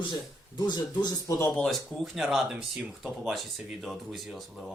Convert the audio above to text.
Дуже, дуже, дуже сподобалась кухня. Радим всім, хто побачить це відео, друзі, особливо.